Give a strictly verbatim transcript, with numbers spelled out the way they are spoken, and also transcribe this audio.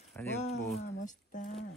와, 아니 뭐 멋있다.